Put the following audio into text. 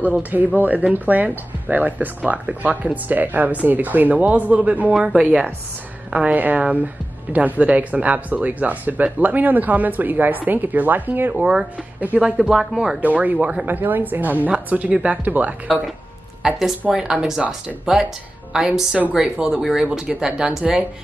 Little table and then plant, but I like this clock. The clock can stay. I obviously need to clean the walls a little bit more, but yes, I am done for the day because I'm absolutely exhausted. But let me know in the comments what you guys think, if you're liking it or if you like the black more. Don't worry, you won't hurt my feelings, and I'm not switching it back to black. Okay, at this point I'm exhausted, but I am so grateful that we were able to get that done today.